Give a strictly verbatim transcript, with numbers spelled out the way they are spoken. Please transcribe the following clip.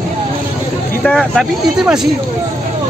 Kita, tapi itu masih.